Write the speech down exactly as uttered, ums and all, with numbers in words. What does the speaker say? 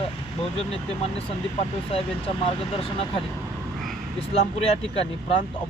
बहुजन नेते मान्य संदीप पाटोळे साहेब यांच्या मार्गदर्शनाखाली इस्लामपूर या ठिकाणी प्रांत.